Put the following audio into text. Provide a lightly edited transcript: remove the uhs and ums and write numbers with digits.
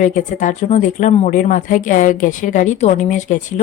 হয়ে গেছে, তার জন্য দেখলাম মোড়ের মাথায় গ্যাসের গাড়ি, তো অনিমেষ গেছিল।